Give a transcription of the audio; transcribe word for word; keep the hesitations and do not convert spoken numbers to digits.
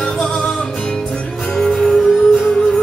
Want to do.